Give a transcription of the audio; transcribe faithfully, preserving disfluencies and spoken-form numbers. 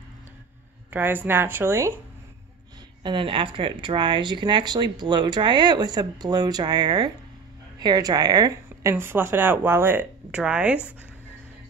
Dries naturally. And then after it dries, you can actually blow dry it with a blow dryer, hair dryer, and fluff it out while it dries.